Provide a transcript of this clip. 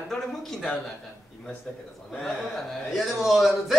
なんで俺ムキにならなあかん。いましたけどもね。そんなことはない。いやでも全